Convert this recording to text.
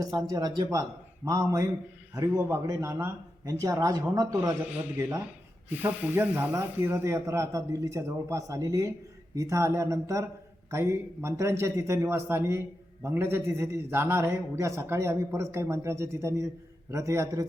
राजस्थानचे राज्यपाल महामहिम हरिभाऊ बागडे नाना यांच्या राजभवनात तो रथ गेला. तिथं पूजन झाला. ती रथयात्रा आता दिल्लीच्या जवळपास आलेली आहे. इथं आल्यानंतर काही मंत्र्यांच्या तिथं निवासस्थानी, बंगल्याच्या तिथे ती जाणार आहे. उद्या सकाळी आम्ही परत काही मंत्र्यांच्या तिथं रथयात्रेत.